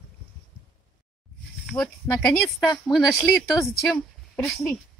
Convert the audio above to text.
Вот, наконец-то мы нашли то, зачем пришли.